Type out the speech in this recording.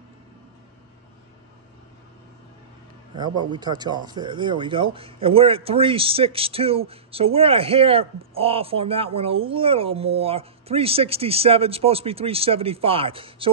How about we touch off there? There we go. And we're at 362. So we're a hair off on that one a little more. 367, supposed to be 375. So